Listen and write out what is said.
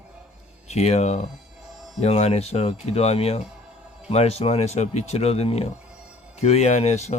주여, 영 안에서 기도하며 말씀 안에서 빛을 얻으며 교회 안에서.